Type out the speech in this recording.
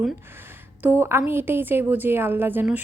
তো আমি এটাই চাইবো যে আল্লাহ যেন।